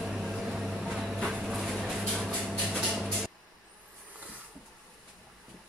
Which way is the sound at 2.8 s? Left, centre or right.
Centre.